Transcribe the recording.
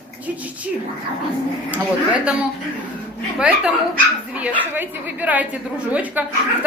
Чи-чи-чи. Вот, поэтому взвешивайте, выбирайте дружочка.